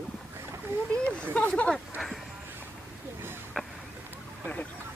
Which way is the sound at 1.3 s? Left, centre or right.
Left.